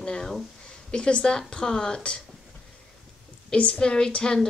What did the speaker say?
Now, because that part is very tender.